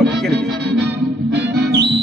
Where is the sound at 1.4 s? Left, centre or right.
Right.